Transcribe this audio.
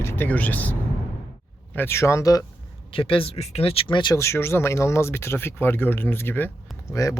Birlikte göreceğiz. Evet, şu anda Kepez üstüne çıkmaya çalışıyoruz ama inanılmaz bir trafik var gördüğünüz gibi. Ve